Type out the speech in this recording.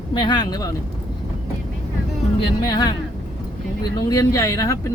แม่ห้างหรือเปล่าเนี่ย โรงเรียนแม่ห้าง โรงเรียนใหญ่นะครับเป็น